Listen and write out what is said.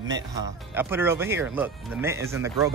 Mint, huh? I put it over here. Look, the mint is in the grow.